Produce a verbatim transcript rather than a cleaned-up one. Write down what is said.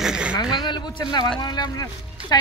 ভাঙ ভাঙ হলে বুঝছেন না, ভাঙ ভাঙ হলে আপনার।